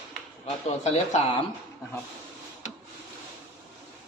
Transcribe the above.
ก็ตัว slave 3นะครับ